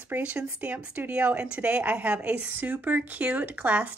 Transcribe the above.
Inspiration Stamp Studio, and today I have a super cute class.